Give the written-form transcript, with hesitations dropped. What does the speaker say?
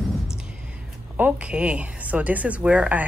Okay, so this is where I